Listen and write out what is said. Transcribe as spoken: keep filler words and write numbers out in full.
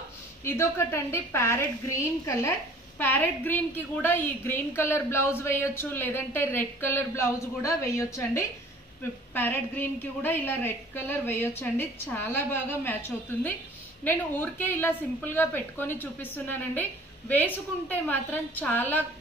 ఇదొకటండి parrot green colour. Parrot green కి కూడా ఈ green colour blouse వేయొచ్చు, లేదంటే red colour blouse కూడా వేయొచ్చండి. ప్యారెట్ గ్రీన్ కి కూడా ఇలా రెడ్ కలర్ వేయొచ్చండి, చాలా బాగా మ్యాచ్ అవుతుంది. నేను ఊరికే ఇలా సింపుల్ గా పెట్టుకొని చూపిస్తున్నానండి. వేసుకుంటే మాత్రం చాలా.